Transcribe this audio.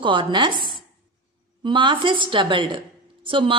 Corners, masses doubled. So